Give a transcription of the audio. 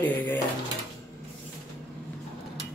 Again.